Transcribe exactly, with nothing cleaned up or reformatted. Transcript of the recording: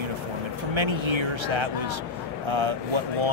Uniform. And for many years, that was uh, what law